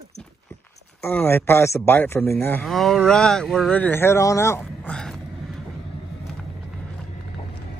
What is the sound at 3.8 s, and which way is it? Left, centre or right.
Speech, left.